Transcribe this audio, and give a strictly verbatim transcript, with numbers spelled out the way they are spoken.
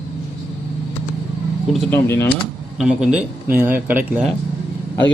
கொடுத்துட்டோம் அப்படின்னாலும் நமக்கு வந்து கிடைக்கல. அதுக்கு.